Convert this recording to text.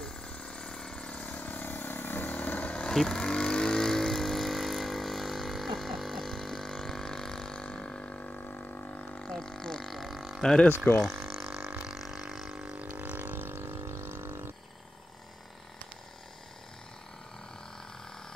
Keep. That's cool, Johnny. That is cool.